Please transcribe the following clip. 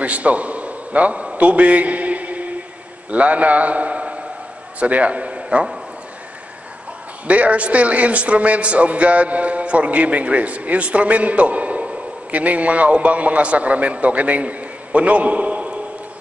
Kristo, no? Tubig, lana, sa diha, no? They are still instruments of God for giving grace. Instrumento kining mga ubang mga sakramento, kining unom.